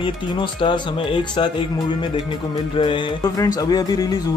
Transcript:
ये तीनों स्टार्स हमें एक साथ एक मूवी में देखने को मिल रहे हैं। तो फ्रेंड्स, अभी अभी रिलीज।